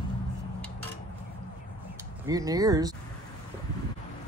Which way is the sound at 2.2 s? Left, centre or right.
Centre.